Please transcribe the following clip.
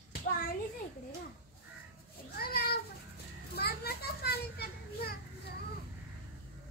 पाणीच आहे इकडे का?